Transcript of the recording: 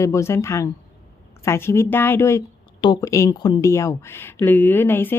นบนเส้นทาง สายชีวิตได้ด้วยตัวเองคนเดียว หรือในเส้น